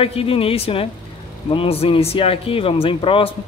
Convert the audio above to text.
Aqui de início, né? Vamos iniciar aqui, vamos em próximo.